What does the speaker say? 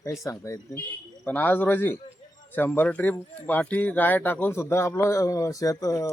काहीच सांगता येत नाही. पण आज रोजी 100 ट्रीप माठी गाय टाकून सुद्धा आपलं शेत.